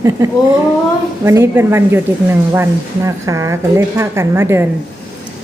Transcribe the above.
โอ้ย วันนี้เป็นวันหยุดอีกหนึ่งวันนะคะก็เลยพากันมาเดิน